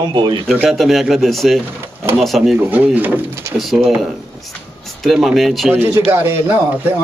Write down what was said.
Eu quero também agradecer ao nosso amigo Rui, pessoa extremamente... Pode Garelli, não, tem.